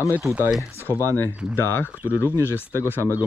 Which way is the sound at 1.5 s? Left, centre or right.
Left.